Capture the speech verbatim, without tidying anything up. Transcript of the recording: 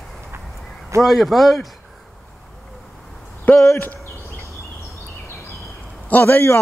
Where are you, bird? Bird! Oh, there you are.